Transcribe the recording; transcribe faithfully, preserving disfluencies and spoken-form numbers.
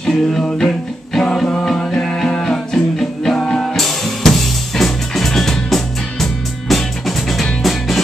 Children, come on out to the light.